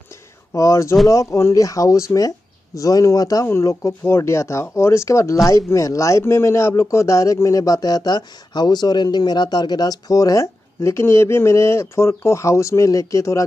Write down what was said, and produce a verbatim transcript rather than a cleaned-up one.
और जो लोग ओनली हाउस में ज्वाइन हुआ था उन लोग को फोर दिया था। और इसके बाद लाइव में लाइव में मैंने आप लोग को डायरेक्ट मैंने बताया था हाउस और एंडिंग मेरा टारगेट आज फोर है, लेकिन ये भी मैंने फोर को हाउस में लेके थोड़ा।